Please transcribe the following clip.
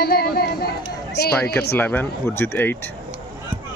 Spikers 11, Urjit 8.